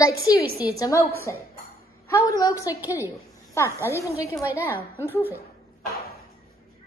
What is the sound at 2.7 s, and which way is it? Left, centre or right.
Speech, centre.